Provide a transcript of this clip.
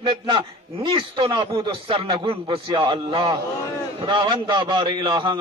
مید نہ نیست و نابود و سرنگون بوس یا اللہ۔ خداوندا بار الہا۔